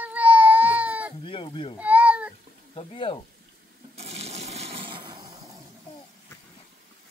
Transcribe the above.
بیو، بیو. خب بیو.